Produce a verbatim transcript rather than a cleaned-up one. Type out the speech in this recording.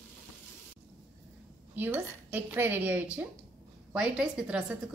Viewers, egg fry ready ஆயிடுச்சு. White rice with ரசத்துக்கு.